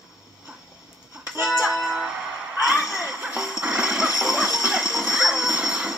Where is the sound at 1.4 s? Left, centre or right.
Centre.